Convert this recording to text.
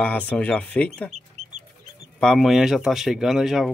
A ração já feita. Para amanhã já tá chegando, eu já vou.